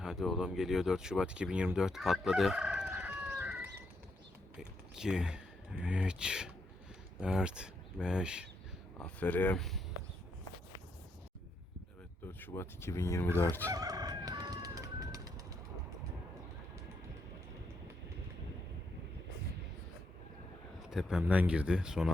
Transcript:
Hadi oğlum geliyor 4 Şubat 2024 patladı. 2, 3, 4, 5. Aferin. Evet, 4 Şubat 2024. Tepemden girdi. Son.